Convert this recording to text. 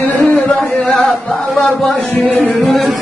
Liraya dağlar başını.